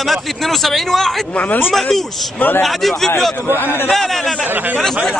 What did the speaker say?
مات لي 72 واحد وما جوش، قاعدين في بيوتهم. لا لا لا لا.